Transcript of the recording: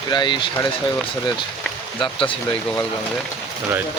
প্রায় 6.5 বছরের যাত্রা ছিল এই গোপালগঞ্জে। রাইট।